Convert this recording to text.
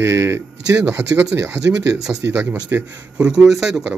1年の8月に初めてさせていただきまして、フォルクローレサイドから。